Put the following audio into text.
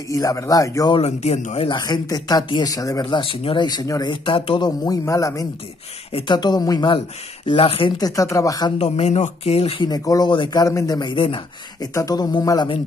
Y la verdad, yo lo entiendo, ¿eh? La gente está tiesa, de verdad, señoras y señores, está todo muy malamente, está todo muy mal. La gente está trabajando menos que el ginecólogo de Carmen de Mairena, está todo muy malamente.